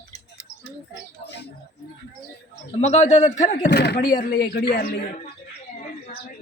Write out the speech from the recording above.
મગાવતા હતા તો ખરા, કહેતા હતા ઘડિયાળ લઈએ, ઘડિયાળ લઈએ.